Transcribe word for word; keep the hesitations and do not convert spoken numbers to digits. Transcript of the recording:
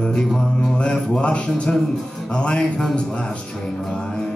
Thirty-one left Washington, Lincoln's last train ride.